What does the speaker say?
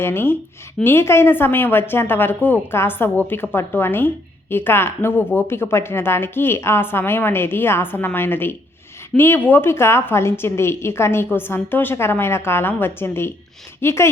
అని, నీకైన సమయం వచ్చేంత వరకు కాస్త ఓపిక పట్టు అని. ఇక నువ్వు ఓపిక పట్టిన దానికి ఆ సమయం అనేది ఆసన్నమైనది. నీ ఓపిక ఫలించింది. ఇక నీకు సంతోషకరమైన కాలం వచ్చింది. ఇక.